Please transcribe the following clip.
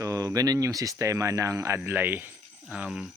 So, ganun yung sistema ng adlay.